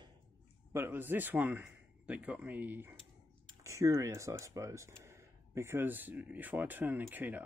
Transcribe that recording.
But it was this one that got me curious, I suppose, because if I turn the key to